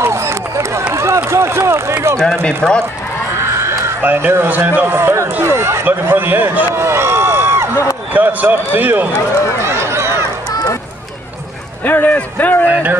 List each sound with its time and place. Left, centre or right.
0.0 s a sound: right
0.9 s run: right
2.4 s speech: centre
3.3 s a sound: right
4.0 s a man's voice: right
5.9 s speech: right
8.1 s a man's voice: right
9.6 s run: right
11.8 s speech: left